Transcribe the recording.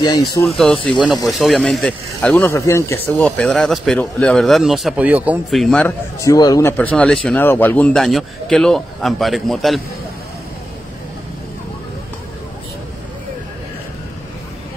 Insultos y bueno, pues obviamente algunos refieren que hubo pedradas, pero la verdad no se ha podido confirmar si hubo alguna persona lesionada o algún daño que lo ampare como tal.